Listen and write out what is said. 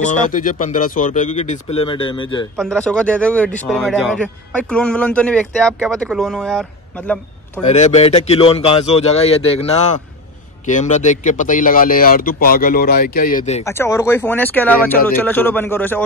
मैं तुझे 1500 रुपए, क्योंकि डिस्प्ले में डैमेज है। 1500 का दे दोगे, डिस्प्ले में डैमेज है। भाई क्लोन वलोन तो नहीं बेचते आप? क्या पता क्लोन हो यार, मतलब थोड़ा। अरे बेटा क्लोन कहाँ से हो जाएगा, ये देखना कैमरा देख के पता ही लगा ले यार, तू पागल हो रहा है क्या? ये देख। अच्छा और कोई फोन है इसके अलावा? चलो चलो चलो बंद करो इसे।